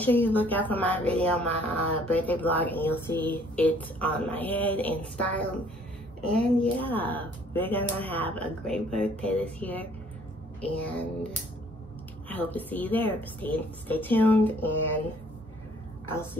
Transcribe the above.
Sure you look out for my video, my birthday vlog, and you'll see it's on my head and styled. And yeah, we're gonna have a great birthday this year, and I hope to see you there. Stay tuned, and I'll see.